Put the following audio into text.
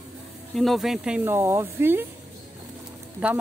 E 99 da